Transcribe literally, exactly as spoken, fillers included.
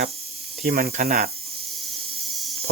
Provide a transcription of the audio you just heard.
ที่มันขนาด